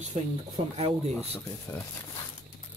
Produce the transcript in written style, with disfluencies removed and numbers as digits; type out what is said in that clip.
Thing from Aldi's. Up here first.